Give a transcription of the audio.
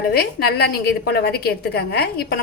அளவு நல்லா நீங்கள் இது போல் வதக்கி எடுத்துக்கோங்க. இப்போ.